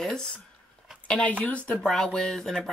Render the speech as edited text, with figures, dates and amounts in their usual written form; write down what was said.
And I use the Brow Wiz and the